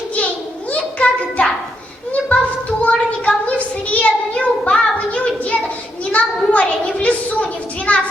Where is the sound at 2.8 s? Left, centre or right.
Left.